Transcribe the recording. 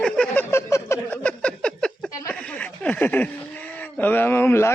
હવે આમાં હું.